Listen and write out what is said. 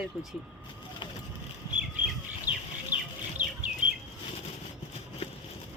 কুচি।